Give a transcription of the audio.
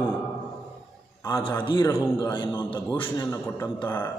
ಆಜಾದಿ ರಹುಂಗ ಎನ್ನುವಂಥ ಘೋಷಣೆಯನ್ನು ಕೊಟ್ಟಂತಹ.